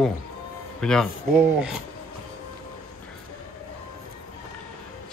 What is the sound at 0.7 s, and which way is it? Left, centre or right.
Speech, centre.